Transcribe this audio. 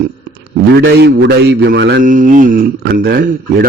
விடை உடை விமலன், அந்த இடம்.